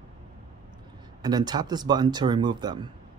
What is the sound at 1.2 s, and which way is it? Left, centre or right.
Speech, centre.